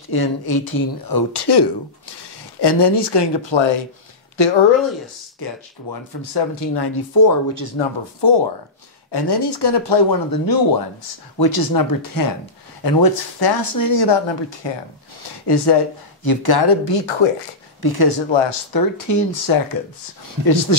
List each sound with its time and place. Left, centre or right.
0.1 s speech: left
7.2 s speech: left
7.7 s speech: left
17.8 s speech: left